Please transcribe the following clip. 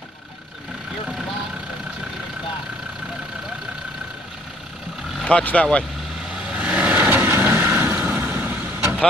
You're flat, 2 meters back. Touch that way.